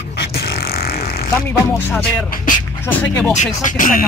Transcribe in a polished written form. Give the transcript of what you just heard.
Dami, vamos a ver. Yo sé que vos pensás que está.